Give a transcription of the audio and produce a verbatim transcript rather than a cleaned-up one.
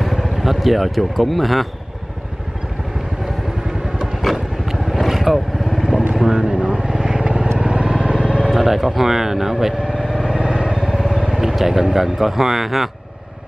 Hết giờ chùa cúng rồi ha. Oh, bông hoa này nọ. Ở đây có hoa nè quý vị. Đi chạy gần gần coi hoa ha.